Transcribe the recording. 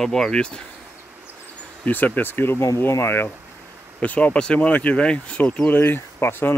Boa Vista. Isso é pesqueiro bambu amarelo. Pessoal, para semana que vem, soltura aí, passando.